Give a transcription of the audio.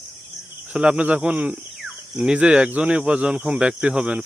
আসলে আপনি যখন নিজে একজনই উপার্জনক্ষম ব্যক্তি হবেন,